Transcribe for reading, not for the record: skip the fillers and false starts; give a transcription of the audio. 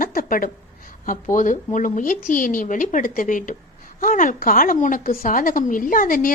உணர்த்தப்படும். அப்போது முழு முயற்சியை நீ வெளிப்படுத்த வேண்டும். ஆனால் காலம் உனக்கு சாதகம் இல்லாத.